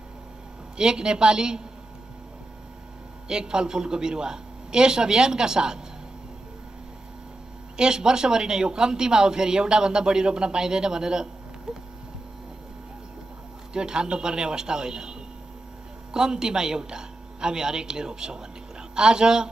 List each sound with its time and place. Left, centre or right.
0.7 s speech: centre
3.3 s speech: centre
7.7 s speech: centre
11.7 s a sound: centre
13.7 s a man's voice: right